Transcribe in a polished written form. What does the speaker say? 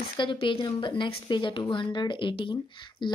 इसका जो page number, next page है 218।